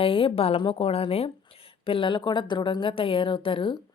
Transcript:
బలము కూడానే. పిల్లలు కూడా దృఢంగా తయారవుతారు.